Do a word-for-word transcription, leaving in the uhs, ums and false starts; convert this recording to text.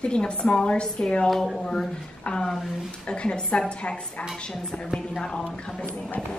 Thinking of smaller scale or um, a kind of subtext actions that are maybe not all encompassing, like the